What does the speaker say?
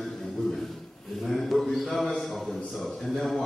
And women. Amen. Will be lovers of themselves. And then what?